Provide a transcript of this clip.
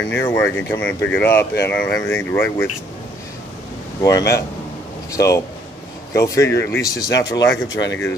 Near where I can come in and pick it up, and I don't have anything to write with where I'm at. So go figure, at least it's not for lack of trying to get it.